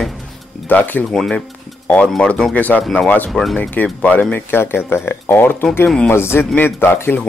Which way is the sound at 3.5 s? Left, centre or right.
Left.